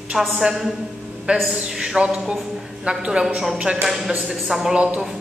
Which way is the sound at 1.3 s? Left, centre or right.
Right.